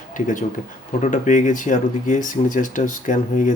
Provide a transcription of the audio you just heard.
ঠিক আছে, ওকে, ফটোটা পেয়ে গেছি। আর ওদিকে সিগনেচারটা স্ক্যান হয়ে গেছে।